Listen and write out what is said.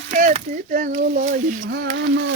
Ketiden olayım hana.